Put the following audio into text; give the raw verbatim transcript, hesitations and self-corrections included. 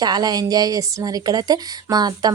చాలా ఎంజాయ్ చేస్తున్నారు. ఇక్కడైతే మా అత్తమ్మ.